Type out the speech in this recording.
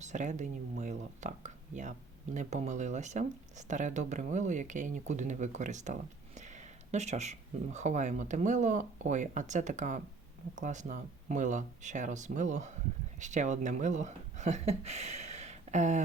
Всередині мило. Так, я не помилилася. Старе добре мило, яке я нікуди не використала. Ну що ж, ховаємо те мило. Ой, а це така класна мило. Ще раз мило, ще одне мило.